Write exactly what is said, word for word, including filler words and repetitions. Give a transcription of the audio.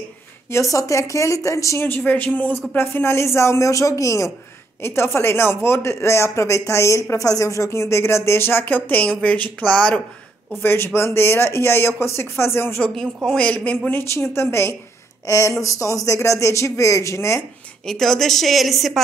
E eu só tenho aquele tantinho de verde musgo pra finalizar o meu joguinho. Então, eu falei, não, vou é, aproveitar ele pra fazer um joguinho degradê, já que eu tenho o verde claro, o verde bandeira, e aí eu consigo fazer um joguinho com ele bem bonitinho também, é, nos tons degradê de verde, né? Então, eu deixei ele separado.